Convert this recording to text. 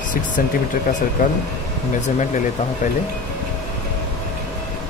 6 centimetre का circle measurement ले लेता हूँ पहले।